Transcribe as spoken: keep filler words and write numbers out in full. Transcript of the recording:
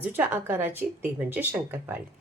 काजूच्या आकाराची, ते म्हणजे शंकरपाळी.